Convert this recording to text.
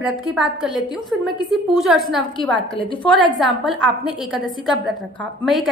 व्रत की बात कर लेती हूँ, फिर मैं किसी पूजा अर्चना की बात कर लेती हूँ। फॉर एग्जाम्पल, आपने एकादशी का व्रत रखा, मैं ये